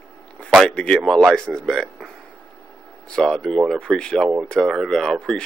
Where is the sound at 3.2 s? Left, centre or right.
Centre.